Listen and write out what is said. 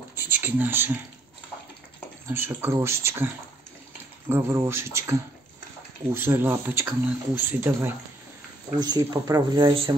Птички наши. Наша крошечка. Гаврошечка. Кусай, лапочка моя, кусай, давай. Кусай, поправляйся.